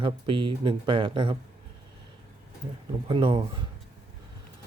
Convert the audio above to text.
ครับ ปี18นะครับ หลวงพ่อนอ